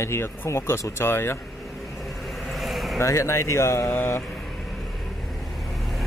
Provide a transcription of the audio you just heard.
Thì cũng không có cửa sổ trời nhá. Đấy, hiện nay thì.